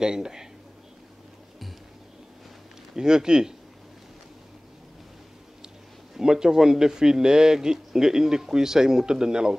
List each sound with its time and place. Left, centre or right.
0.0 s speech: centre
3.0 s speech: centre
6.1 s speech: centre